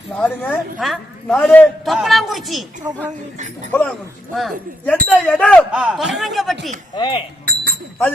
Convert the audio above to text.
நாடுங்க. ஆ? நாடு. தொப்பலாங்குறிச்சி. எந்த இடம்? தொடரங்கப்பட்டி. அது.